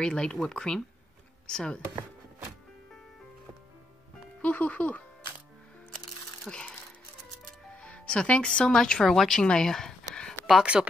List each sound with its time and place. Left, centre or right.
0.0 s speech: centre
4.4 s speech: left
6.5 s speech: centre
7.7 s speech: left
9.0 s speech: centre
10.6 s speech: right